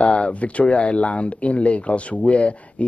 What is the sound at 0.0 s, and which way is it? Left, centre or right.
A man's voice, left.